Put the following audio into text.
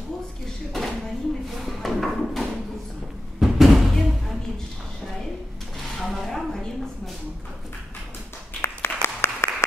Волжский шик זמני מתוך הקונדסים. ביים עמית שאל, המורה מרינה סמרגון.